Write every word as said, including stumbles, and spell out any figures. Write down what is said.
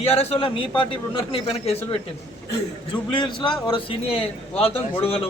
TRS వాళ్ళ మీ party ఇప్పుడు ఉన్నారు, నీ పైన కేసులు పెట్టింది. జూబ్లీ హిల్స్లో ఒక సీనియర్ వాళ్ళతో గొడవలు.